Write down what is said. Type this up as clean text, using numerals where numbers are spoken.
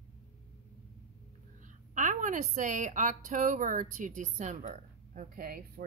I want to say October to December, okay, for